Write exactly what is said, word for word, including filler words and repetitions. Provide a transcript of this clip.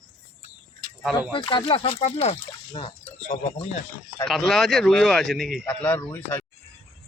ভালো মাছ। কাতলা, সব কাতলা। না, সব রকমই আছে। কাতলা আছে, রুইও আছে নাকি? কাতলা, রুই।